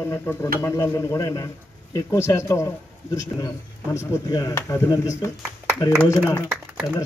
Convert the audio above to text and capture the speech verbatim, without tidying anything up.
ఉన్నటువంటి రెండు మండలాల్లోనూ కూడా ఆయన ఎక్కువ శాతం దృష్టిని మనస్ఫూర్తిగా అభినందిస్తూ మరి ఈ రోజున చంద్ర.